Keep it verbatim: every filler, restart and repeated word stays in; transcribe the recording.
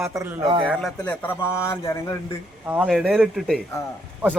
മാത്രല്ലല്ലോ, കേരളത്തിൽ എത്രമാനം ജനങ്ങളുണ്ട്. ആളിടയിലിട്ടിട്ടേ. ആ.